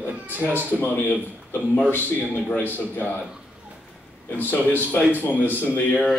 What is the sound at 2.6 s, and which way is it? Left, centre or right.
Speech, left.